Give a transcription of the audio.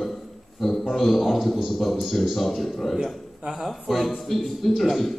Parallel articles about the same subject, right? Yeah. For instance. It's interesting.